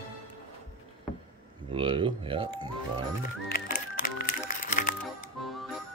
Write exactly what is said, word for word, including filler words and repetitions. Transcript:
Blue, yeah, one.